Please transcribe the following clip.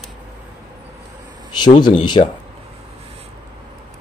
修整一下。